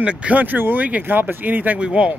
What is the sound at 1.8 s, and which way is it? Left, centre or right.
Speech, centre.